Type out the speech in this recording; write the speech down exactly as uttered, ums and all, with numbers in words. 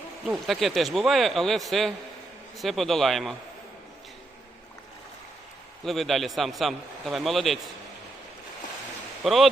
Ну, таке теж буває, але все, все подолаємо. Пливи далі сам, сам. Давай, молодець.